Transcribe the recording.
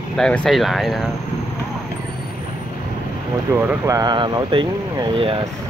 Đang xây lại nè. Ngôi chùa rất là nổi tiếng ngày.